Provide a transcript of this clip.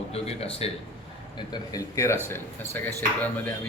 औद्योगिक असेल, नाहीतर हेल्थकेअर असेल, ह्या सगळ्या क्षेत्रांमध्ये आम्ही.